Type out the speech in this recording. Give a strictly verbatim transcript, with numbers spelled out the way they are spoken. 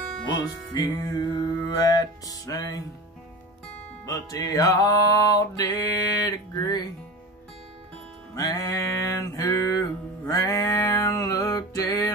Was few at the scene, but they all did agree that the man who ran looked.